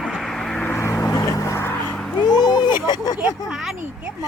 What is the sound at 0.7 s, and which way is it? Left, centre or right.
Vehicle, left.